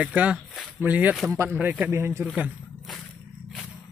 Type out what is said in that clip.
Mereka melihat tempat mereka dihancurkan.